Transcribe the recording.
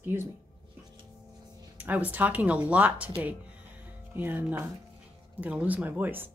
Excuse me. I was talking a lot today, and I'm going to lose my voice.